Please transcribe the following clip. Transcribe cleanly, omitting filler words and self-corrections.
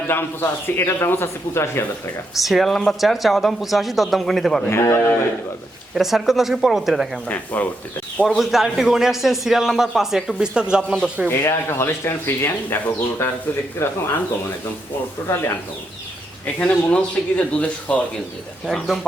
দাম 85, এটার দাম হচ্ছে 85,000 টাকা। সিরিয়াল নাম্বার 4, চাওয়া দাম 85, দরদাম করে নিতে পারবে। হ্যাঁ, দরদাম করে নিতে পারবে। এটা স্যার কত দর্শক পরবর্তীতে দেখে আমরা। হ্যাঁ, পরবর্তীতে। পরবর্তীতে আরেকটি গরু নিয়ে আসছেন সিরিয়াল নাম্বার 5-এ, একটু বিস্তারিত জাতমান দর্শক। এটা একটা হলস্টাইন ফ্রিজিয়ান। দেখো গরুটা একটু দেখতে এরকম আনকমন, একদম টোটালি আনকমন। এখানে মনে হচ্ছে কি যে দুধের সর কিন্তু এটা। একদম।